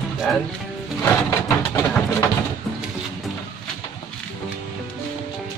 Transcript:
Yan.